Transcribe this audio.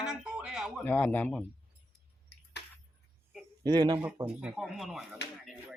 นั่งโต๊ะเลยอ่ะอ้วน เดี๋ยวอาบน้ำก่อน อย่าลืมนั่งพักผ่อน ใส่ข้อมั่วหน่อยแล้ว